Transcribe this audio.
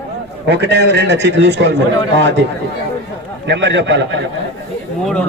ఒకటే రెండు చీట్లు చూసుకోవాలి మీరు. అది నెంబర్ చెప్పాలా? 3.